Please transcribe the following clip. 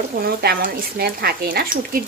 কোনো তেমন স্মেল থাকেই না। শুটকির।